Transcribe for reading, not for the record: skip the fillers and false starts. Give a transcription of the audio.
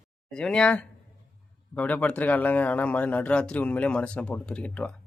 ஜீவனியா இப்போ அப்படியே படுத்துருக்கா இல்லைங்க. ஆனால் நடுராத்திரி உண்மையிலேயே மனுஷனை போட்டு பிரிக்கிட்டுருவா.